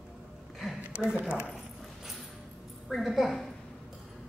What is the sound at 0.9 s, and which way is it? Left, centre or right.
Speech, centre.